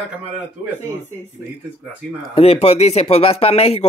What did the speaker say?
La cámara era tuya, tú. Sí. Y me dijiste así nada. Pues dice, pues vas para México.